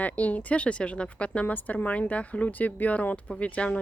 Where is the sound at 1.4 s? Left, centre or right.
Left.